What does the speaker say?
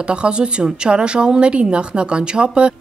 Դատախազություն։ Չարաշահումների նախնական չափը։